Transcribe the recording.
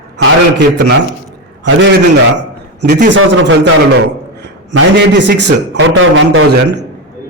RL కీర్తన. అదేవిధంగా ద్వితీయ సంవత్సరం ఫలితాలలో 986 out of 1000.